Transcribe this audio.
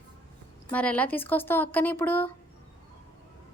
మరి ఎలా తీసుకొస్తావు అక్కని ఇప్పుడు?